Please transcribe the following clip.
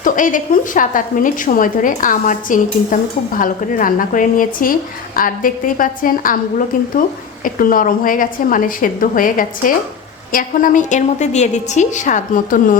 তো এই দেখুন 7-8 মিনিট সময় ধরে আম আর চিনি কিন্তু আমি খুব ভালো করে রান্না করে নিয়েছি। আর দেখতেই পাচ্ছেন আমগুলো কিন্তু একটু নরম হয়ে গেছে, মানে সেদ্ধ হয়ে গেছে। এখন আমি এর মধ্যে দিয়ে দিচ্ছি স্বাদ মতো নুন।